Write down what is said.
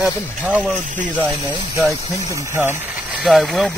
Heaven, hallowed be thy name, thy kingdom come, thy will be.